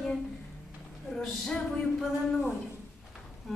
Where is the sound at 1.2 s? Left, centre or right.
Centre.